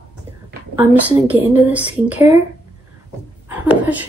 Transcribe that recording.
I'm just gonna get into the skincare. I don't know if I should.